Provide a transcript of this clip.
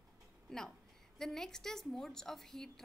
Now, the next is modes of heat.